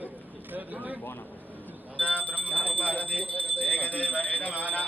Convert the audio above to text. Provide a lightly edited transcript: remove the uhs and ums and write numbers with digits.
బ్రహ్మముపహరతి ఏకదేవ ఏకమాన.